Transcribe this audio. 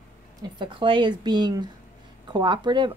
If the clay is being cooperative,